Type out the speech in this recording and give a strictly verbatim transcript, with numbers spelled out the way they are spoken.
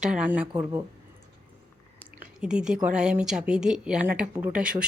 রান্না করব। এদিক দিয়ে কড়াই আমি চাপিয়ে দিই, রান্নাটা পুরোটাই সর্ষে।